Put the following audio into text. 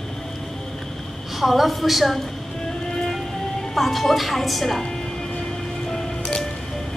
好了，富生，把头抬起来。